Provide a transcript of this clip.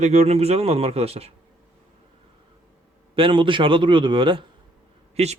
Görünüm güzel olmadı mı arkadaşlar? Benim bu dışarıda duruyordu böyle. Hiç.